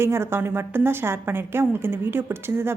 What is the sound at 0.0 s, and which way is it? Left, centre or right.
A woman's voice, right.